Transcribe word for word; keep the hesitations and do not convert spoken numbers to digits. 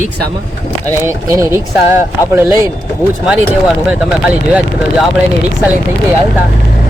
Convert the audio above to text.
રિક્ષામાં અને એની રિક્ષા આપણે લઈને બૂચ મારી દેવાનું હોય. તમે ખાલી જોયા જ કરો. જો આપણે એની રિક્ષા લઈને થઈ ગઈ હાલતા.